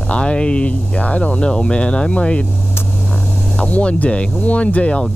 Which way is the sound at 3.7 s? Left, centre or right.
Left.